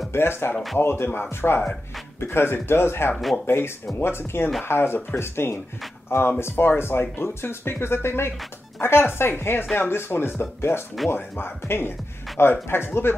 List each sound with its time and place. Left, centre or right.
0.1 s speech: left